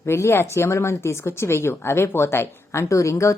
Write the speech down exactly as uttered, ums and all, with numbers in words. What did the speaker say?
వెళ్ళి ఆ చీమల మందు తీసుకొచ్చి వెయ్యు, అవే పోతాయి అంటూ రింగ.